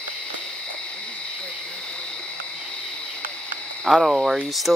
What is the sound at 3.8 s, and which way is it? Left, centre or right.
Speech, centre.